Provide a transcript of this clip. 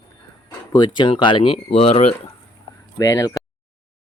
പൊരിച്ചങ്ങ് കളഞ്ഞ് വേറൊരു വേനൽ.